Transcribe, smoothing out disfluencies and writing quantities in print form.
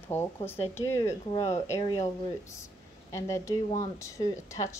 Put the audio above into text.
Because they do grow aerial roots and they do want to attach.